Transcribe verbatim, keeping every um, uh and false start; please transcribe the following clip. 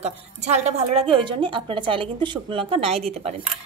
ঝালটা ভালো লাগে ওই জন্যে আপনারা চাইলে কিন্তু শুকনো লঙ্কা নাই দিতে পারেন।